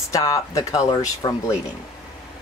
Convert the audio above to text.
Stop the colors from bleeding.